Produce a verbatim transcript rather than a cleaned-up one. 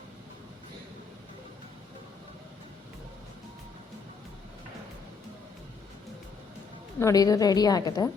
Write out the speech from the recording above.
ನೋಡಿ, ಇದು ರೆಡಿ ಆಗಿದೆ.